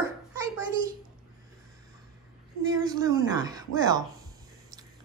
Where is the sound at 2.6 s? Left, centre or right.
Centre.